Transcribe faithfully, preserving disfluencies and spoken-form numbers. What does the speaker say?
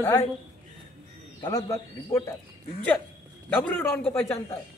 गलत बात, रिपोर्टर इज्जत डब्ल्यू डॉन को पहचानता है।